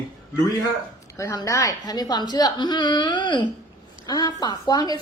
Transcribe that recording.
ลุยฮะ เธอทำได้ถ้ามีความเชื่อ อือหืออ้าปากกว้างที่